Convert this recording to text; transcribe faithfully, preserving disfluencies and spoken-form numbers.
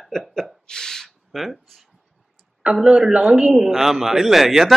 அவ்வளோ ஒரு லாங்கிங். ஆமா, இல்ல. எதை.